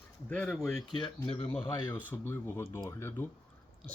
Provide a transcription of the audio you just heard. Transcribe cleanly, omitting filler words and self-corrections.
Дерево, яке не вимагає особливого догляду.